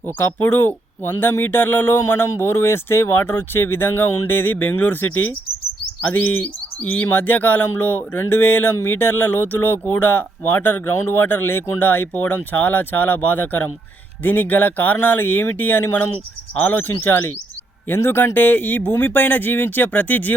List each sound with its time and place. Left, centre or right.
0.0 s speech: left
6.7 s speech: left